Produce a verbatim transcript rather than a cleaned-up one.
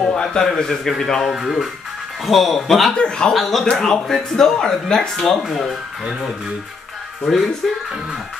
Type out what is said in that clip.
I thought it was just gonna be the whole group. Oh, but I, their I love their outfits though are next level. I know, dude. What are you gonna say?